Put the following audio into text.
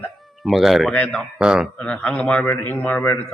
ಮಗ ರೀ. ಮಗ ಇದ್ದಾವ. ಹಂಗ ಮಾಡ್ಬೇಡ್ರಿ, ಹಿಂಗ್ ಮಾಡ್ಬೇಡ್ರಿ.